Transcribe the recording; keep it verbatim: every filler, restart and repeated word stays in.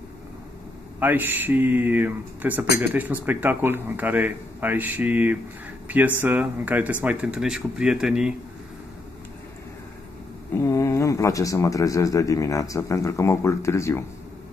Ai și trebuie să pregătești un spectacol în care ai și piesă, în care trebuie să mai te întâlnești cu prietenii. Nu-mi place să mă trezesc de dimineață pentru că mă culc târziu.